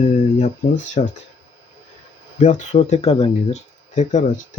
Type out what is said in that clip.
Yapmanız şart. Bir hafta sonra tekrardan gelir. Tekrar aç.